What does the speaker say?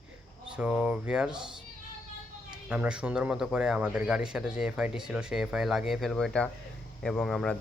So viewers, আমরা সুন্দর মতো করে আমাদের গাড়ির সাথে যে এফআইটি ছিল সেই এফআই লাগিয়ে ফেলবো এটা, এবং আমরা।